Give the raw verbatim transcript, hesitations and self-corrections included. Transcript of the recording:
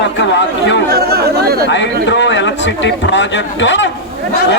ఒక వాక్యం, hydro electricity project.